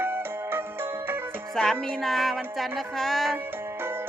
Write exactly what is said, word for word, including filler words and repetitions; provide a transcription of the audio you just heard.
สิบสาม มีนาวันจันทร์นะคะ